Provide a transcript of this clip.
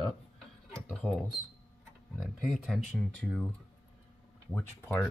Up the holes, and then pay attention to which part.